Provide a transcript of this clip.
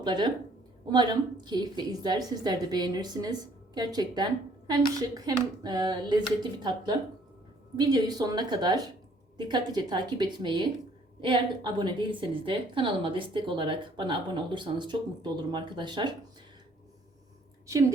Umarım keyifle izler, sizler de beğenirsiniz. Gerçekten hem şık hem lezzetli bir tatlı. Videoyu sonuna kadar dikkatlice takip etmeyi, eğer abone değilseniz de kanalıma destek olarak bana abone olursanız çok mutlu olurum arkadaşlar. Şimdi